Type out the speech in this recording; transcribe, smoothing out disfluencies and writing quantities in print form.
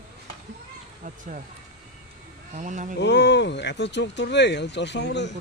আচ্ছা, আমার নামে ও এত চোখ তোর রে, চশমা পরে।